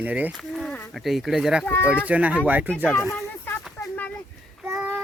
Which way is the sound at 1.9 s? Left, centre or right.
Centre.